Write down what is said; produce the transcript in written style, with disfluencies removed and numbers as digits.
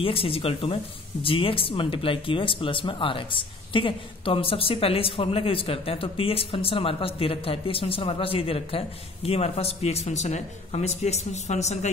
X is equal to में g x multiply q x plus में are x. ठीक है, तो हम सबसे पहले इस फॉर्मूला का यूज करते हैं। तो P x function हमारे पास दे रखा है, P x function हमारे पास ये दे रखा है, ये हमारे पास P x function है। हम इस P x function का